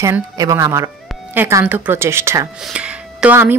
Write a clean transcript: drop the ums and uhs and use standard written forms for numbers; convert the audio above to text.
এবং আমার একান্ত প্রচেষ্টা। তো আমি